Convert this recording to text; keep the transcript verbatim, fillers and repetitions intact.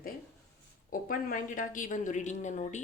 Open minded ಆಗಿ ಈ ಒಂದು ರೀಡಿಂಗ್ನ ನೋಡಿ.